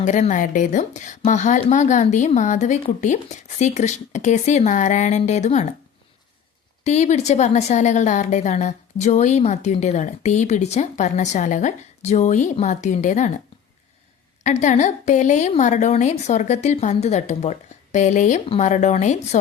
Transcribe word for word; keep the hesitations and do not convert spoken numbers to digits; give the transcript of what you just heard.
Sankaran നായരുടേതും മഹാത്മാഗാന്ധിയും മാധവിക്കുട്ടിയും C Krishna K C നാരായണന്റേതുമാണ്. തീ പിടിച്ച പർണശാലകളുടെ ആരുടേതാണ്? ജോയി മാത്യുവിന്റേതാണ്. തീ പിടിച്ച പർണശാലകൾ ജോയി മാത്യുവിന്റേതാണ്. അടുത്താണ് പെലെയും മറഡോണയും സ്വർഗത്തിൽ പന്ത് തട്ടുമ്പോൾ. പെലെയും മറഡോണയും.